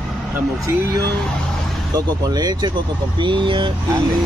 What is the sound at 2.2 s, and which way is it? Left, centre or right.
Speech, right.